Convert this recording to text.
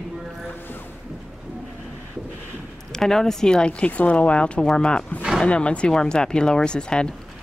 I notice he takes a little while to warm up, and then once he warms up, he lowers his head.